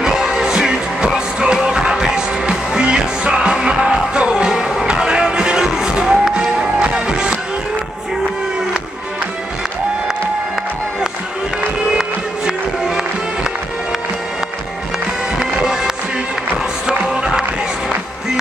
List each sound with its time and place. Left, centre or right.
0.0 s music: centre
12.0 s music: centre
15.3 s music: centre
17.1 s music: centre